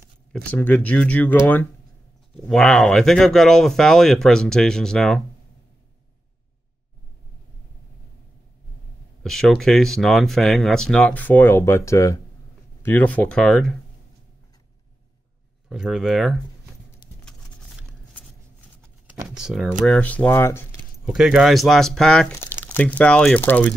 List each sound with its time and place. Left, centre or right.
0.5 s speech: centre
9.2 s speech: centre
15.7 s speech: centre
17.2 s a sound: centre
19.2 s speech: centre
21.0 s speech: centre